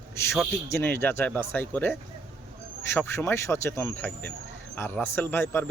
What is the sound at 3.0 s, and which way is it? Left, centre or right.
Speech, centre.